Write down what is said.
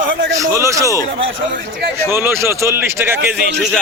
1640 টাকা কেজি শসা।